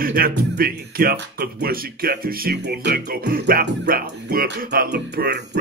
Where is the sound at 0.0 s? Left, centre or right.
Right.